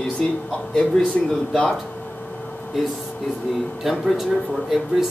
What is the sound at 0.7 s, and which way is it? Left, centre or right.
Speech, left.